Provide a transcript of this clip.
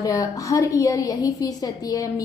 और हर ईयर यही फीस रहती है।